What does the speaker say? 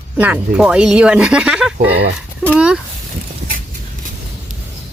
นั่น พออีหลีวะนะ พอว่ะ อือ